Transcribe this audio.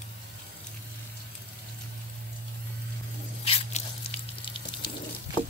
(no speech)